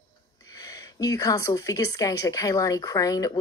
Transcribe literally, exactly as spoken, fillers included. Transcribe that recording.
Newcastle figure skater Kaylani Crane.